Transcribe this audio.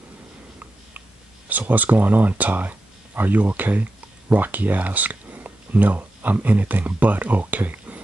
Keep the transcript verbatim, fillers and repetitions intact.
So what's going on, Ty? Are you okay? Rocky asked. No, I'm anything but okay.